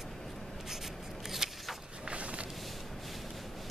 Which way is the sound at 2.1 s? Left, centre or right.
Right.